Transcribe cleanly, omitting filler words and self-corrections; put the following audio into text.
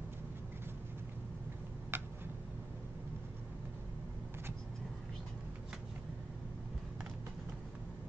Steelers.